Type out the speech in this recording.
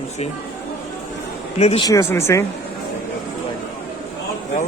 Hüseyin. Ne düşünüyorsun Hüseyin?